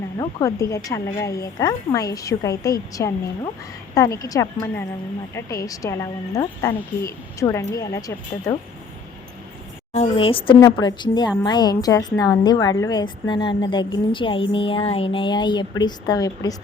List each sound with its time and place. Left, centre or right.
0.2 s speech: centre
9.9 s a woman's voice: left